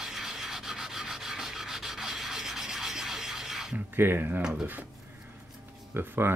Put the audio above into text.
Okay, now the